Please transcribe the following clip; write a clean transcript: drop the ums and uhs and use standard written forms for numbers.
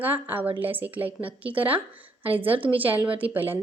आवडल्यास एक लाईक नक्की करा आणि जर तुम्ही चॅनलवरती पहिल्यांदा.